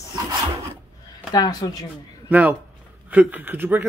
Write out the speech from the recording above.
Dinosaur Jr. Now, could you break it?